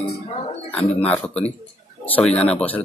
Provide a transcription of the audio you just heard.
हामी मार्फत पनि सबैजना बसेर।